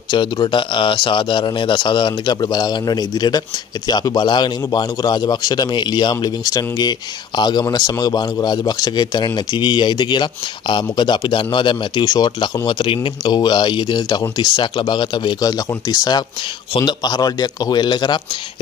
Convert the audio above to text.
කොච්චර දුරට සාධාරණයද අසාධාරණද කියලා අපිට බලා ගන්න වෙන්නේ ඉදිරියට. ඉතින් අපි බලාගෙන ඉමු බානුක රාජපක්ෂට මේ ලියාම් ලිවින්ග්ස්ටන්ගේ ආගමන සමග බානුක රාජපක්ෂගේ තැන නැති වී යයිද කියලා. මොකද අපි දන්නවා දැන් මැතිව් ෂෝට් ලකුණු අතර ඉන්නේ. ඔහු ඊයේ දිනේදී ලකුණු 36ක් ලබාගත්තා, වේගවත් ලකුණු 36ක්. හොඳ පහරවල් ටිකක් ඔහු එල්ල කරා.